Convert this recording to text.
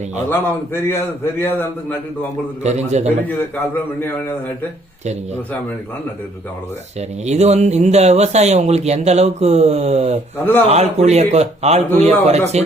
அதெல்லாம் நமக்கு தெரியாது தெரியாத அந்த நட்டுக்கிட்டு வம்புறது. தெரிஞ்சதை. தெரிஞ்சது 1/4 ரூபா முன்னே வேண்டியதை நட்டு விவசாயம் பண்ணிக்கலாம்னு நட்டுக்கிட்டு இருக்கேன், அவ்வளவுதான். சரிங்க. இது வந்து இந்த விவசாயம் உங்களுக்கு எந்த அளவுக்கு நல்லா ஆள் கூலியை குறைச்சி.